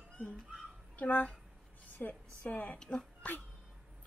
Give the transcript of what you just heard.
うん。いきます。せーの。はい。